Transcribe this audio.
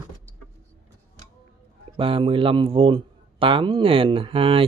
35V, 8.200.